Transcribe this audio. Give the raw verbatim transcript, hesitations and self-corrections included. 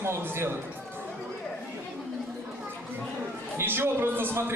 Могут сделать? Ничего, просто смотри.